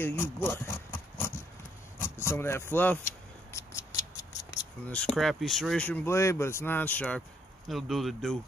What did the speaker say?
You what? Some of that fluff from this crappy serration blade, but it's not sharp. It'll do the do.